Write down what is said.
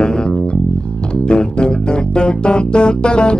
(no speech)